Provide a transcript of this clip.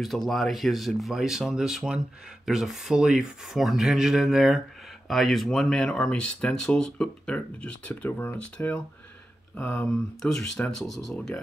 Used a lot of his advice on this one. There's a fully formed engine in there. I used One Man Army stencils. Oop, there, it just tipped over on its tail. Those are stencils, those little guys.